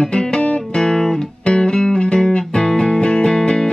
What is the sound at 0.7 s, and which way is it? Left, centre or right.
Guitar, left.